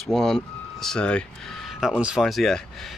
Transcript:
One, so that one's fine. So yeah,